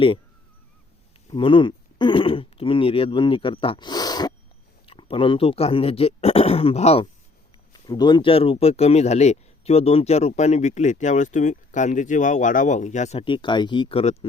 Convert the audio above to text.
म्हणून तुम्ही निर्यात बंदी करता, परंतु कांद्याचे भाव 2-4 रुपये कमी झाले किंवा 2-4 रुपयांनी विकले, त्यावेळेस तुम्ही कांद्याचे भाव वाढावा यासाठी काही करत.